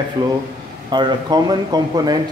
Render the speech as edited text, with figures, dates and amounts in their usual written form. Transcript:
Flow are a common component.